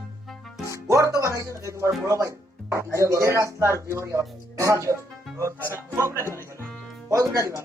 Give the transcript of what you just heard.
ঘর তো বানাইছে না তোমার বড় ভাই। বিদেশ আছলা আর বিয়ে করিয়া বানাইছে। কয় গুটা দিবা?